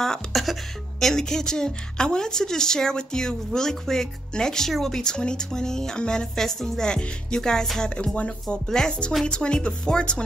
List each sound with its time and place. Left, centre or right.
0.3 s music: centre
1.0 s speech: centre
9.2 s speech: left